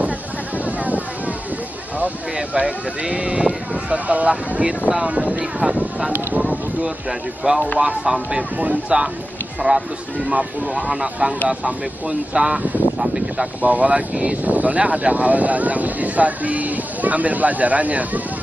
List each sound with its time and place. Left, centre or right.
0.7 s a sound: right
2.3 s speech: right
7.8 s speech: right
9.6 s speech: right
10.7 s speech: centre
13.6 s speech: right